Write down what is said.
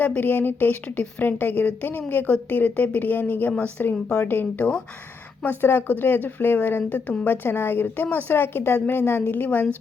Biryani taste ಡಿಫ್ರೆಂಟಾಗಿರುತ್ತೆ. ನಿಮಗೆ ಗೊತ್ತಿರುತ್ತೆ, ಬಿರಿಯಾನಿಗೆ ಮೊಸರು ಇಂಪಾರ್ಟೆಂಟು. ಮೊಸರು ಹಾಕಿದ್ರೆ ಅದ್ರ ಫ್ಲೇವರ್ ಅಂತೂ ತುಂಬ ಚೆನ್ನಾಗಿರುತ್ತೆ. ಮೊಸರು ಹಾಕಿದ್ದಾದಮೇಲೆ ನಾನಿಲ್ಲಿ ಒಂದು